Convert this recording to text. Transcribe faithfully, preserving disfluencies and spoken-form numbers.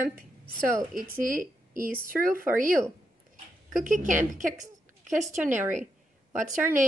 So it is true for you. Cookie Camp Questionnaire. What's your name?